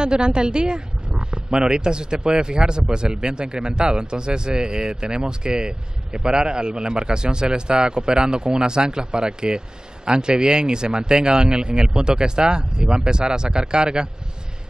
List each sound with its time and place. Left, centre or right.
0.0 s speech: right